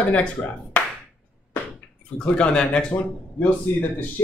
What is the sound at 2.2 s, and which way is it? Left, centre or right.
Speech, centre.